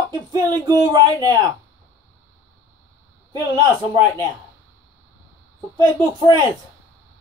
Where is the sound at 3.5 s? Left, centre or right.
Centre.